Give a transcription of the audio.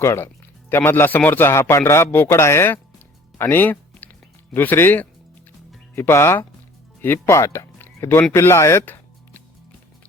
त्यामधला समोरचा हा पांढरा बोकड आहे आणि दुसरी ही पहा ही पाट. हे दोन पिल्लं आहेत.